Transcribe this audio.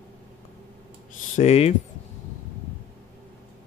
Save.